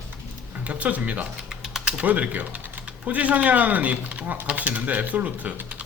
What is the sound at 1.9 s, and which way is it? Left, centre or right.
Speech, right.